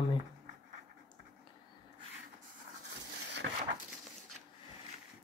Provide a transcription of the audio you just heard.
Amen.